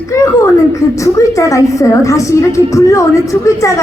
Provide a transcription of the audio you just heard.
끌고 오는 그 두 글자가 있어요. 다시 이렇게 불러오는 두 글자가.